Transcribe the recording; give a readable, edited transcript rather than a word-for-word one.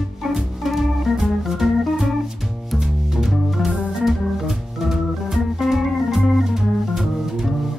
(no speech)